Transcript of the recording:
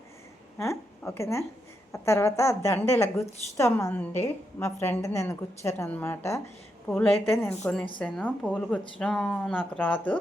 ఓకేనా? ఆ తర్వాత దండ ఇలా గుచ్చుతామండి. మా ఫ్రెండ్ నేను గుచ్చారనమాట. పూలు అయితే నేను కొనేసాను. పూలు గుచ్చడం నాకు రాదు.